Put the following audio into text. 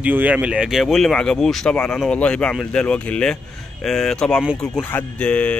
يعمل إعجاب، واللي ما عجبوش طبعا أنا والله بعمل ده لوجه الله. طبعا ممكن يكون حد.